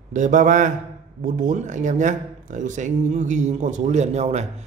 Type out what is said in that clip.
Đề 33 44 anh em nhé. Đấy, tôi sẽ ghi những con số liền nhau này.